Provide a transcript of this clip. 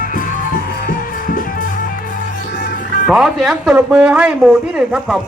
ขอเสียงตบมือให้หมู่ที่1ครับขอบ